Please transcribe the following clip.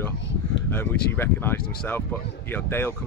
Which he recognised himself. But you know, Dale comes.